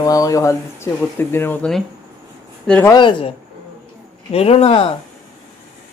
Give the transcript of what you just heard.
মা আমাকে ভাত দিচ্ছে প্রত্যেক দিনের মতনই। এদের খাওয়া গেছে? এরো না।